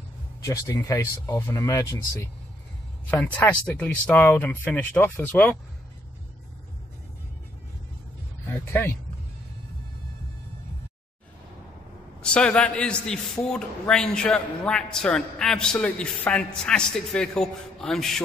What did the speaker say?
just in case of an emergency. Fantastically styled and finished off as well. Okay. So that is the Ford Ranger Raptor, an absolutely fantastic vehicle. I'm sure.